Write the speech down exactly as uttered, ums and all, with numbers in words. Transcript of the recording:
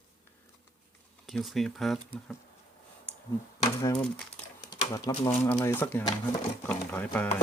คิว ซี Pass นะครับ คล้ายๆว่า บัตรรับรองอะไรสักอย่างครับ กล่องถอยไป